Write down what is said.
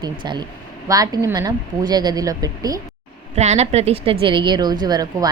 వాటిని మనం పూజ గదిలో పెట్టి ప్రాణప్రతిష్ఠ జరిగే రోజు వరకు.